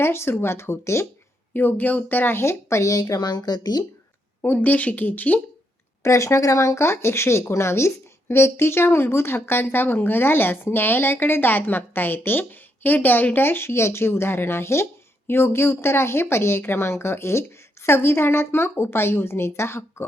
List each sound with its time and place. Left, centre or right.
0.0 s speech: left
1.5 s speech: left
3.0 s speech: left
4.4 s speech: left
6.0 s speech: left